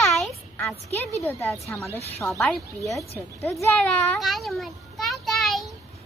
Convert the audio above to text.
Guys, আজকের ভিডিওতে আছে আমাদের সবার প্রিয় ছোট্ট যারা।